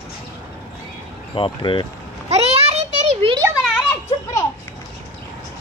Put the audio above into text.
बाप रे। अरे यार ये तेरी वीडियो बना रहा है, चुप रहे।